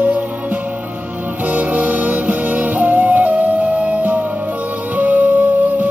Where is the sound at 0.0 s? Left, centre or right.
Right.